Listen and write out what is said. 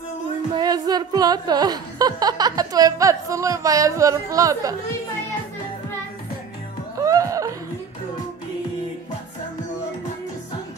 Моя зарплата. Твой поцелуй, моя зарплата. Поцелуй, моя зарплата.